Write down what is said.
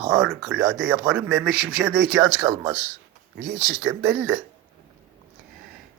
Harikulade yaparım, Mehmet Şimşek'e de ihtiyaç kalmaz. Niye? Sistem belli.